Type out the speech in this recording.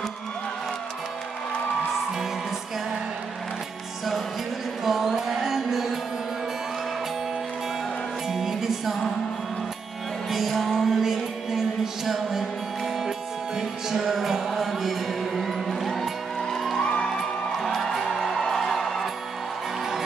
I see the sky so beautiful and blue. TV song, the only thing showing is a picture of you.